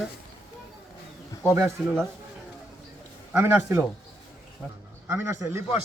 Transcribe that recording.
কবে আসছিল লাস্ট? আমি আসছিল, আমি আসছে, লিপো।